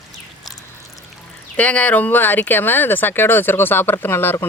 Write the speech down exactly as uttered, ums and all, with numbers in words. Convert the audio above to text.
தேங்காயை ரொம்ப அரிக்காமல் இந்த சக்கையோடு வச்சுருக்கோம், சாப்பிட்றதுக்கு நல்லாயிருக்கும்.